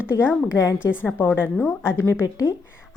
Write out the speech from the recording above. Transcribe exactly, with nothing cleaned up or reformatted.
పూర్తిగా గ్రైండ్ చేసిన పౌడర్ను అదిమి పెట్టి.